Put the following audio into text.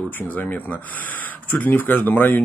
Очень заметно. Чуть ли не в каждом районе.